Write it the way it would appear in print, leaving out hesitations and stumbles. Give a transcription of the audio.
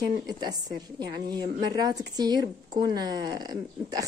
تأثر، يعني مرات كتير بكون متأخرة.